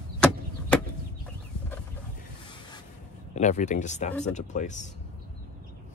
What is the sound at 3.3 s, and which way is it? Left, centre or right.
Speech, centre.